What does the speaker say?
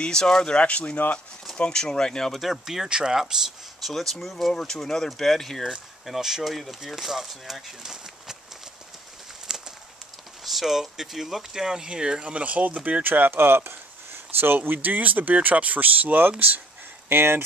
These are, they're actually not functional right now, but they're beer traps. So let's move over to another bed here and I'll show you the beer traps in action. So if you look down here, I'm going to hold the beer trap up. So we do use the beer traps for slugs and